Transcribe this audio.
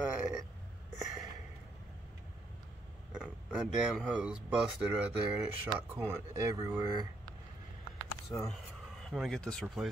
Alright. That damn hose busted right there and it shot coolant everywhere. So I'm gonna get this replaced.